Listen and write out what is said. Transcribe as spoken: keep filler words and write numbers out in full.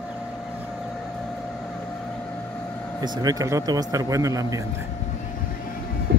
Y se ve que al rato va a estar bueno el ambiente.